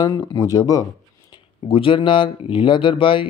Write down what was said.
મુજબ ગુજરનાર લીલાધરભાઈ.